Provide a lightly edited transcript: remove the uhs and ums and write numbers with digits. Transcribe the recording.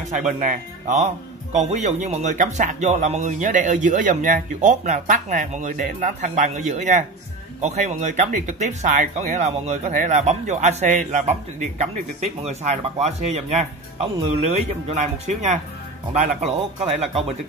Xài bình nè. Đó. Còn ví dụ như mọi người cắm sạc vô là mọi người nhớ để ở giữa giùm nha, chữ off là tắt nè, mọi người để nó thăng bằng ở giữa nha. Còn khi mọi người cắm điện trực tiếp xài có nghĩa là mọi người có thể là bấm vô AC là bấm điện cắm điện trực tiếp, mọi người xài là bật qua AC giùm nha. Đó, mọi người lưu ý giùm chỗ này một xíu nha. Còn đây là có lỗ có thể là câu bình trực.